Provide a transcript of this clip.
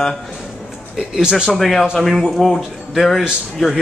Is there something else? I mean, there is. You're here.